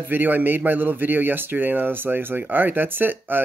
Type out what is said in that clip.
Video. I made my little video yesterday, and I was like, all right, that's it.